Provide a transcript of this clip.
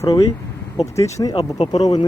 Цифровий, оптичний або паперовий.